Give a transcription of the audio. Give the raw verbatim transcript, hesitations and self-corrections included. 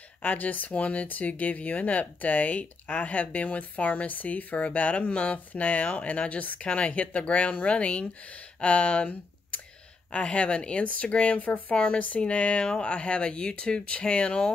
I just wanted to give you an update. I have been with Farmasi for about a month now, and I just kind of hit the ground running. Um, I have an Instagram for Farmasi now. I have a YouTube channel.